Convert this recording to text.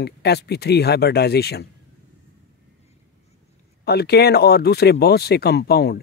sp3 hybridization. Alkane और दूसरे बहुत से कंपाउंड।